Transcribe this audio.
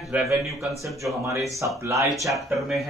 Revenue concept जो हमारे supply chapter में है।